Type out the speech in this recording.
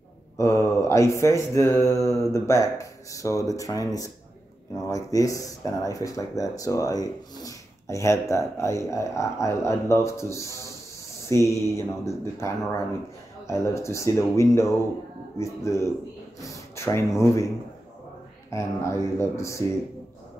I face the back, so the train is like this, and I face like that. So I had that. I'd love to see the panoramic. I love to see the window with the train moving, and I love to see.